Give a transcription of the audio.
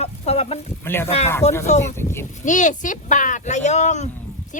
เพราะว่ามัน มันแล้วแต่ ค่าขนส่ง เศรษฐกิจ นี่ 10 บาทระยอง 10